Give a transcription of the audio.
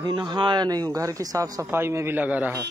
अभी नहाया नहीं हूँ, घर की साफ सफाई में भी लगा रहा।